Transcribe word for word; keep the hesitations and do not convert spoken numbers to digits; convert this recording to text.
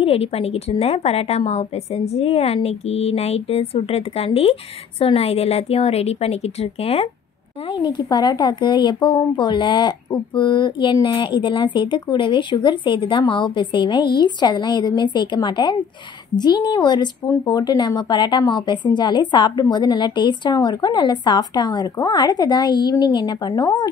Ready பண்ணிக்கிட்டு இருந்தேன். பரோட்டா மாவு பிசைஞ்சு அன்றைக்கி நைட்டு சுடுறதுக்காண்டி. ஸோ நான் இது எல்லாத்தையும் ரெடி பண்ணிக்கிட்டு இருக்கேன். நான் இன்றைக்கி பரோட்டாக்கு எப்போவும் போல் உப்பு, எண்ணெய் இதெல்லாம் சேர்த்து கூடவே சுகர் சேர்த்து தான் மாவு பிசைவேன். ஈஸ்ட் அதெல்லாம் எதுவுமே சேர்க்க மாட்டேன். ஜீனி ஒரு ஸ்பூன் போட்டு நம்ம பரோட்டா மாவு பிசைஞ்சாலே சாப்பிடும்போது நல்லா டேஸ்ட்டாகவும் இருக்கும், நல்லா சாஃப்டாகவும் இருக்கும். அடுத்ததான் ஈவினிங் என்ன பண்ணோம்,